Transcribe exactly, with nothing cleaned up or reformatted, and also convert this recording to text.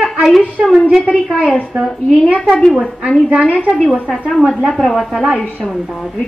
आयुष्य म्हणजे तरी काय असतं? येण्याचा दिवस आणि जाण्याच्या दिवसाच्या मधल्या प्रवासाला आयुष्य म्हणतात.